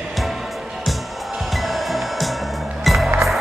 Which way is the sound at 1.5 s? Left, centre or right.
Centre.